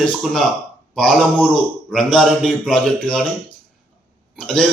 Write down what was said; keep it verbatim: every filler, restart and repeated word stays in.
చేసుకున్న పాలమూరు రంగారెడ్డి ప్రాజెక్టు కానీ, అదే.